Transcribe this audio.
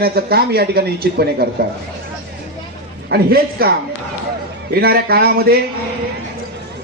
काम या ठिकाणी निश्चितपणे करतात आणि हेच काम येणाऱ्या काळामध्ये.